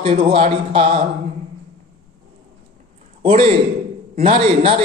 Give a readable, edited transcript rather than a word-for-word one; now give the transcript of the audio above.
তেড়ো আড়ি ধান। ওরে না রে না রে।